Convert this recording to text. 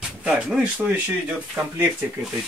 Так, ну и что еще идет в комплекте к этой